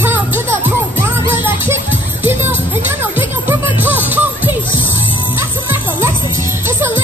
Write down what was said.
With a cold rhyme, with a kick, you know, and you know we gon' rip a cold peace. That's a Michael Lexus. It's a